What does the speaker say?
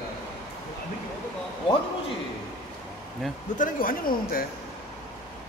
완전 오지. 네. 너 다른 게 완전 오는데.